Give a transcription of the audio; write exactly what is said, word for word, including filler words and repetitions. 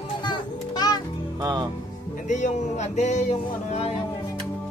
Muna, pa. Ah. Hindi yung, hindi yung ano na, yung.